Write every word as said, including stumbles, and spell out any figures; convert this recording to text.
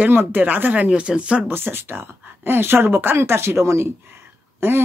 এর মধ্যে রাধারানী হচ্ছেন সর্বশ্রেষ্ঠা, হ্যাঁ, সর্বকান্তা শিরোমণি। হ্যাঁ।